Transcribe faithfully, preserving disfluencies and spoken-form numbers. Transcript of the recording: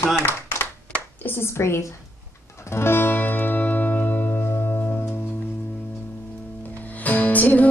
Nine. This is Breathe. Two.